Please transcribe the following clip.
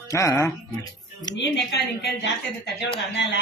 ಹಾ. ನೀನ್ ಯಾಕ ನಿನ್ ಕೈಲಿ ಜಾಸ್ತಿ ಐತೆ ತಟ್ಟೆ ಒಳಗೆ ಅನ್ನ ಎಲ್ಲ.